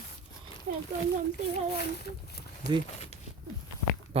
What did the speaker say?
Ya konsumsi hewan. Ndi?